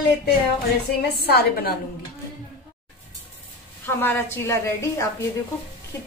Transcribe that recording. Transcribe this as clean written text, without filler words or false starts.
लेते हैं और ऐसे ही मैं सारे बना लूंगी। हमारा चीला रेडी। आप ये देखो।